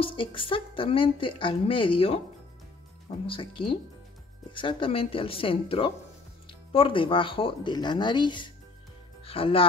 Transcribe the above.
Exactamente al medio, vamos aquí, exactamente al centro, por debajo de la nariz. Jalamos.